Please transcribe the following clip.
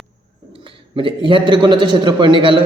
म्हणजे ह्या त्रिकोणाचं क्षेत्रफळ निघालं.